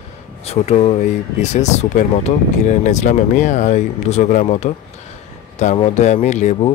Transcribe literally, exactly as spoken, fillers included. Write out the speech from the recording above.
ছোটো এই পিসেস স্যুপের মতো কিনে এনেছিলাম আমি, আর এই দুশো গ্রাম মতো। তার মধ্যে আমি লেবু।